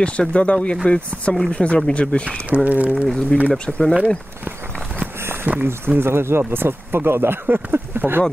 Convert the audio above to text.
Jeszcze dodał, jakby co moglibyśmy zrobić, żebyśmy zrobili lepsze plenery? To nie zależy od was, pogoda. Pogoda.